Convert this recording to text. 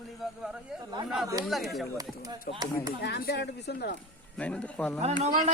নাই না তো পারলাম।